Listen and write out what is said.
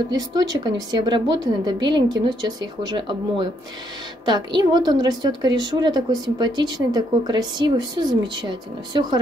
Листочек, они все обработаны, да беленькие, но сейчас я их уже обмою. Так, и вот он растет, корешуля, такой симпатичный, такой красивый, все замечательно, все хорошо.